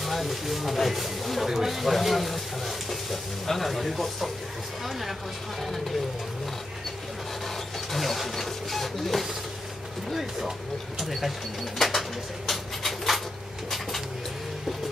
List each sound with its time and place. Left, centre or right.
0.0 s speech: centre
5.6 s speech: centre
7.4 s printer: centre
11.0 s speech: centre
11.8 s a sound: centre